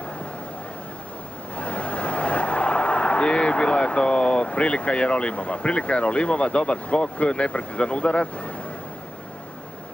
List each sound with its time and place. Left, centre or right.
1.6 s speech: left